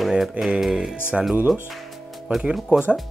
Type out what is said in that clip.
Poner saludos, cualquier cosa.